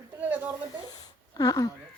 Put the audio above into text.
ആ ആ.